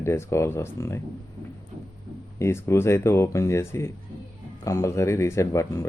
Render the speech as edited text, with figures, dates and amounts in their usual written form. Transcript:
చేసుకోవాల్సి వస్తుంది. ఈ స్క్రూస్ అయితే ఓపెన్ చేసి compulsory reset button.